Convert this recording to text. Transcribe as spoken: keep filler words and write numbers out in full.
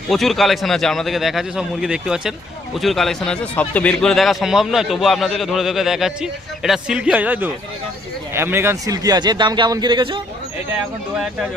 প্রচুর কালেকশন আছে, আপনাদেরকে দেখাচ্ছি। সব মুরগি দেখতে পাচ্ছেন, প্রচুর কালেকশন আছে। সব তো বের করে দেখা সম্ভব নয়, তবুও আপনাদেরকে ধরে ধরে দেখাচ্ছি। এটা সিল্কি আছে, তাই তো? আমেরিকান সিল্কি আছে। এর দাম কেমন কি রেখেছো? এটা এখন দু হাজার টাকা।